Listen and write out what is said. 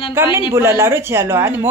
ཀ་མེན་བུ་ལ་ལབ་རོགས་བྱེད་ཨ་ལོ། ཨ་ནི་མོ།